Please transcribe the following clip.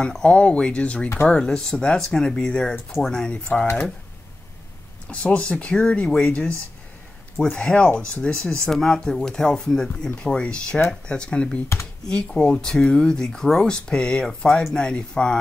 On all wages regardless, so that's going to be there at $495. Social Security wages withheld. So this is the amount that withheld from the employee's check. That's going to be equal to the gross pay of $595.